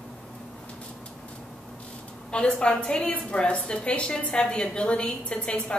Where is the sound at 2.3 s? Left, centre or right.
Centre.